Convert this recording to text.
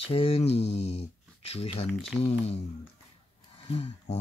최은희, 주현진.